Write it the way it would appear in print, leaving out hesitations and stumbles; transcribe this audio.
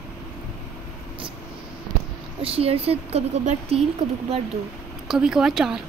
और शियर से कभी कभार 3, कभी कभार 2, कभी कभार 4।